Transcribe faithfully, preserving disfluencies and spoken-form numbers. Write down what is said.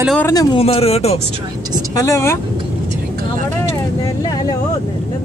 Hello പറഞ്ഞ മൂന്നാറ് കേട്ടോ, അല്ലേ അമ്മ? അവിടെ നെല്ല അല്ലോ. നെല്ല്.